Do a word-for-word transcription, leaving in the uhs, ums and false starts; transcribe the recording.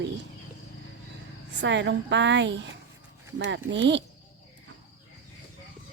ใส่ลงไป แบบนี้